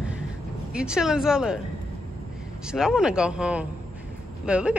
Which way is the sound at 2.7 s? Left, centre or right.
Centre.